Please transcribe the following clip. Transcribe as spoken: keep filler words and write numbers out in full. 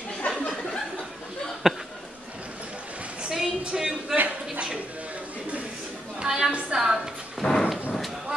Scene two, the kitchen. I am sad.